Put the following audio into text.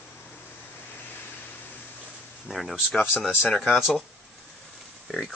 There are no scuffs on the center console. Very